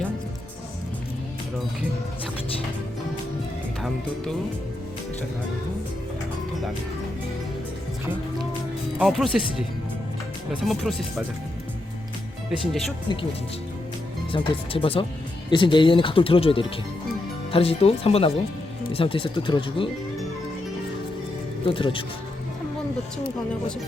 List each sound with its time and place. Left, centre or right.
3.8 s speech: centre
9.0 s speech: centre
10.5 s speech: centre
13.1 s speech: centre
14.3 s speech: centre
21.7 s speech: left